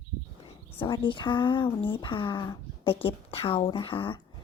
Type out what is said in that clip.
สวัสดีค่ะ วันนี้พาไปเก็บเทานะคะ